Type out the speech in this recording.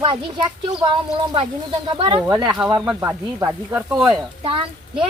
ભાજી શાક કેવું ભાવે મૂળો ભાજીનું તને ખબર હે? ઓવે લે, હવારમાં જ ભાજી ભાજી કરતો હોય. તાન લે.